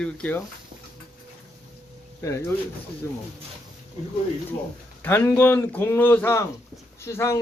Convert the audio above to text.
읽을게요. 네, 여기 쓰죠 뭐. 읽어요, 읽어. 단군 공로상 시상.